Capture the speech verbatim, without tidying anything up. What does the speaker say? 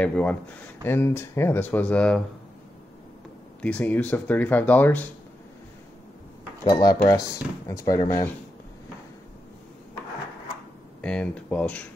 Everyone. And yeah, this was a decent use of thirty-five dollars. Got Lapras and Spider-Man and Welsh.